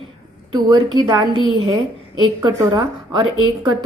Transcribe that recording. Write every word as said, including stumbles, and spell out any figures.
तुअर की दाल ली है एक कटोरा और एक कटोरा।